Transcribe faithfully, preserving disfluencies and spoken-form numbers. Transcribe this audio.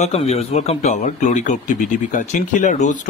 Welcome viewers, welcome to our Glory Group T V. Deepika Chikhlia rose.